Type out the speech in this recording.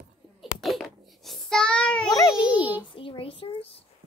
Sorry. What are these? Erasers?